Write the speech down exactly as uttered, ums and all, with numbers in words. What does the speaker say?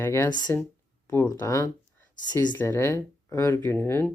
Gelsin. Buradan sizlere örgünün.